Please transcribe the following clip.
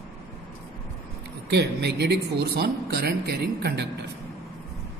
Okay, magnetic force on current carrying conductor.